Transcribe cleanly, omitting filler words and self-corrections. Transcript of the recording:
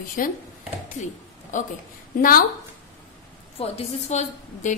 Equation 3. Okay, now for this is for